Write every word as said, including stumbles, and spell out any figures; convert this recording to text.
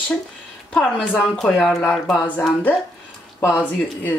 Için parmesan koyarlar bazen de bazı.